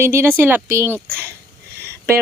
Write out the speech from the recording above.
Hindi na sila pink. Pero